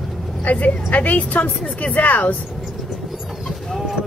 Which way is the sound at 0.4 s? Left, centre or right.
Left.